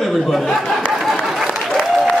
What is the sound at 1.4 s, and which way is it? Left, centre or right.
Applause, centre.